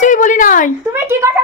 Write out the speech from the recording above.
বলি নাই। তুমি কি কথা?